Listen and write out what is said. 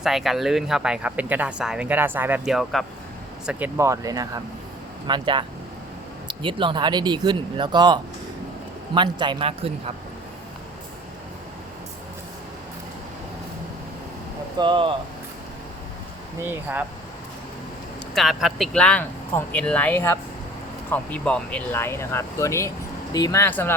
ใส่กันลื่นเข้าไปครับ เป็นกระดาษทราย เป็นกระดาษทรายแบบเดียวกับสเก็ตบอร์ดเลยนะครับ มันจะ ยึดรองเท้าได้ดีขึ้น แล้วก็ มั่นใจมากขึ้นครับ แล้วก็ นี่ครับ กาดพลาสติกล่างของ Enlight ครับ ของพี่บอม Enlight นะครับ ตัวนี้ดีมากสำหรับ